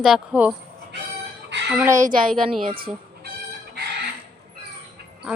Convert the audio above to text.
দেখো, আমরা এই জায়গা নিয়েছি।